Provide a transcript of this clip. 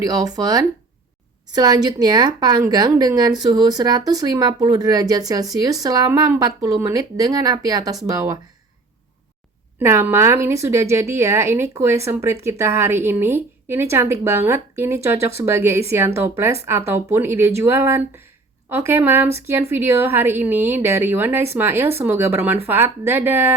Di oven. Selanjutnya, panggang dengan suhu 150 derajat Celcius selama 40 menit dengan api atas bawah. Nah, Mam, ini sudah jadi ya. Ini kue semprit kita hari ini. Ini cantik banget. Ini cocok sebagai isian toples ataupun ide jualan. Oke, Mam, sekian video hari ini dari Wanda Ismail. Semoga bermanfaat. Dadah.